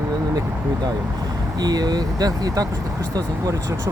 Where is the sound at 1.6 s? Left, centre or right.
Right.